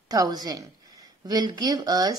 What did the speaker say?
1000 will give us.